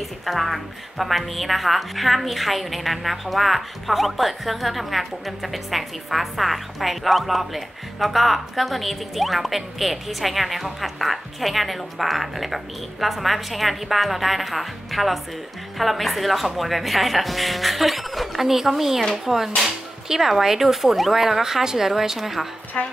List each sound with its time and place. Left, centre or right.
0.2 s a woman's voice: centre
22.8 s a woman's voice: left